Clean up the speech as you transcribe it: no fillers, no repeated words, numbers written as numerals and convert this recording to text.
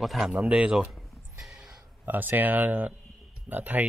Có thảm 5D rồi. Xe đã thay.